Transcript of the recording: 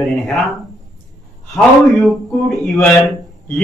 இணைகிறான். How you could your.